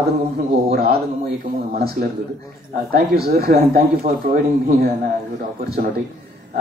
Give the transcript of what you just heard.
ஆதங்கமும் ஏக்கமும் என் மனசில் இருந்தது. Thank you sir, and thank you for providing me good opportunity.